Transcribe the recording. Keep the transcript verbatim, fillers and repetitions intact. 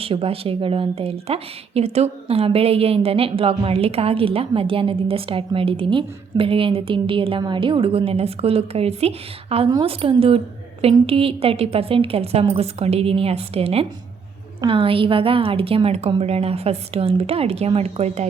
ಶುಭಾಶಯಗಳು ಅಂತ ಹೇಳ್ತಾ ಇವತ್ತು ಬೆಳಗ್ಗೆಯಿಂದನೇ ವ್ಲಾಗ್ ಮಾಡಲಿಕ್ಕಾಗಿಲ್ಲ, ಮಧ್ಯಾಹ್ನದಿಂದ ಸ್ಟಾರ್ಟ್ ಮಾಡಿದ್ದೀನಿ. ಬೆಳಗ್ಗೆಯಿಂದ ತಿಂಡಿ ಎಲ್ಲ ಮಾಡಿ ಹುಡುಗರನ್ನೆಲ್ಲ ಸ್ಕೂಲಿಗೆ ಕಳಿಸಿ ಆಲ್ಮೋಸ್ಟ್ ಒಂದು twenty thirty percent ಕೆಲಸ ಮುಗಿಸ್ಕೊಂಡಿದ್ದೀನಿ ಅಷ್ಟೇ. ಇವಾಗ ಅಡುಗೆ ಮಾಡ್ಕೊಂಬಿಡೋಣ ಫಸ್ಟು ಅಂದ್ಬಿಟ್ಟು ಅಡುಗೆ ಮಾಡ್ಕೊಳ್ತಾ.